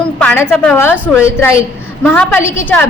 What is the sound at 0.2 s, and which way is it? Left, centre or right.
A woman's voice, centre.